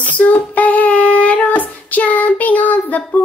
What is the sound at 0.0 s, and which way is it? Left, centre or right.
Child singing, left.